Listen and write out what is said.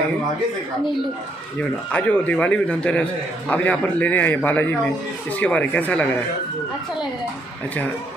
नीलू। जी madam, आज जो दिवाली में धनतेरस आप यहाँ पर लेने आए हैं बालाजी में, इसके बारे में कैसा लग रहा है? अच्छा लग रहा है। अच्छा।